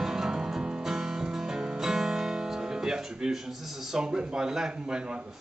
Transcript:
So I get the attributions. This is a song written by Loudon Wainwright.